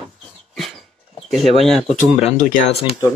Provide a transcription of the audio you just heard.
Que se vayan acostumbrando ya a su entorno.